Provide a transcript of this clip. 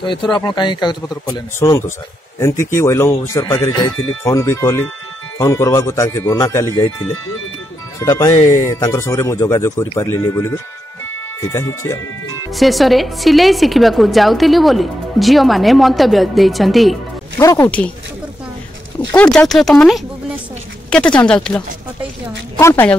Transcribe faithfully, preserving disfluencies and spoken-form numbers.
ତ ଏଥର ଆପଣ କାହିଁକି କାଗଜପତ୍ର କଲେନି? ଶୁଣନ୍ତୁ ସାର୍, ଏମିତିକି ୱେଲମ ଅଫିସର ପାଖରେ ଯାଇଥିଲି, ଫୋନ୍ ବି କଲି, ଫୋନ୍ କରିବାକୁ ତାଙ୍କେ ଗୋନା କାଲି ଯାଇଥିଲେ, ସେଟା ପାଇଁ ତାଙ୍କର ସାଙ୍ଗରେ ମୁଁ ଯୋଗାଯୋଗ କରିପାରିଲିନି ବୋଲିକି ସେଇଟା ହେଇଛି। ଆଉ ଶେଷରେ ସିଲେଇ ଶିଖିବାକୁ ଯାଉଥିଲି ବୋଲି ଝିଅମାନେ ମନ୍ତବ୍ୟ ଦେଇଛନ୍ତି। ଘର କୋଉଠି? କୋଉଠି ଯାଉଥିଲ ତମମାନେ? କେତେ ଜଣ ଯାଉଥିଲ? କଣ ପାଇଁ?